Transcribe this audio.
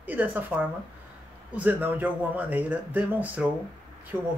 E dessa forma, o Zenão, de alguma maneira, demonstrou que o